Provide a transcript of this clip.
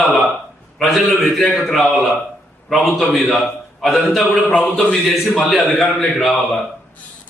ప్రజల్లో వ్యతిరేకత రావాలా ప్రభుత్వం మీద, అదంతా కూడా ప్రభుత్వం మీద వేసి మళ్ళీ అధికారంలోకి రావాలా.